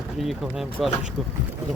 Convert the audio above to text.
Приїхав на МКшечку.